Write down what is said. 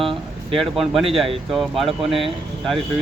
Shade પણ બની જાય તો બાળકોને સારી સુવિધા.